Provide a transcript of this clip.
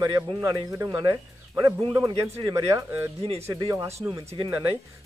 दैमारिया बुंनानै होदों, माने बुंदोंमोन गेमस्रि दैमारिया दिनैसो दैयाव हासुनो मोनसिगोन होननानै।